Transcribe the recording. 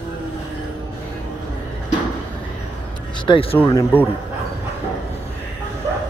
Stay suited and booted.